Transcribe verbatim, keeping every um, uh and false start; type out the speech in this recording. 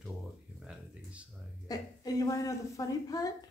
Door of humanity. So yeah. And, and you wanna know the funny part?